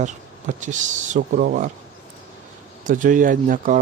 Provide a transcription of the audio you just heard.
25, શુક્રવાર. તો જોઈએ આજના કાળા.